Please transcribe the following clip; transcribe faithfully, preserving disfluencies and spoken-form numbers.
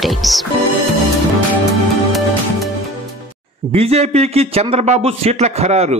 Days. బీజేపీకి చంద్రబాబు సీట్ల ఖరారు.